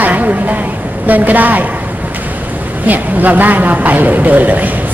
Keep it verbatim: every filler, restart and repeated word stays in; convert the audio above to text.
อยู่ให้ได้ เดินก็ได้ เนี่ยเราได้เราไปเลยเดินเลย